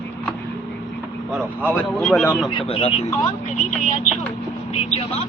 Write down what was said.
મારો હાવ જ મોબાઈલ આમનામ તમે રાખી દીધો. કોલ કરી રહ્યા છો તે જવાબ.